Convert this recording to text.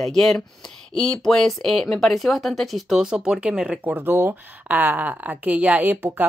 Ayer. Y pues me pareció bastante chistoso porque me recordó a aquella época.